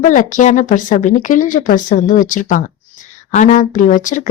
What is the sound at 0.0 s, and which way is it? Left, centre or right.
Speech, left.